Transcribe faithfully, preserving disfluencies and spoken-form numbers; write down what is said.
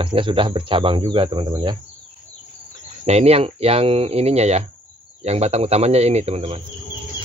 Sudah bercabang juga teman-teman ya. Nah ini yang yang ininya ya, yang batang utamanya ini teman-teman.